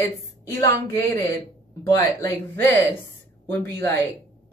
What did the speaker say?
It's elongated, but like this would be like